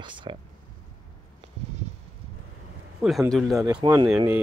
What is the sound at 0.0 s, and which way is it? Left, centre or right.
Speech, centre.